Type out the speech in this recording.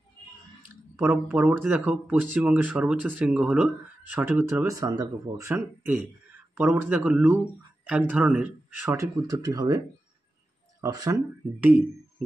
পরবর্তী দেখো, পশ্চিমবঙ্গের সর্বোচ্চ শৃঙ্গ হলো, সঠিক উত্তর হবে সান্দাকফু, অপশান এ। পরবর্তী দেখো, লু এক ধরনের, সঠিক উত্তরটি হবে অপশান ডি।